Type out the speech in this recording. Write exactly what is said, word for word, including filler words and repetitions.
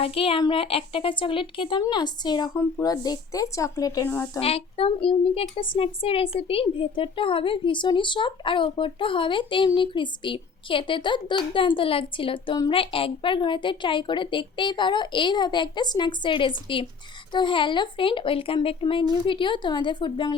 আগে আমরা এক টাকার চকলেট খেতাম না, সেরকম পুরো দেখতে চকলেটের মতো। একদম ইউনিক একটা স্ন্যাক্সের রেসিপি। ভেতরটা হবে ভীষণই সফট আর ওপরটা হবে তেমনি ক্রিস্পি। খেতে তো দুর্দান্ত লাগছিল। তোমরা একবার ঘরেতে ট্রাই করে দেখতেই পারো এইভাবে একটা স্ন্যাক্সের রেসিপি। তো hello friend, welcome back to my new video. তোমাদের ফুড বাংলা।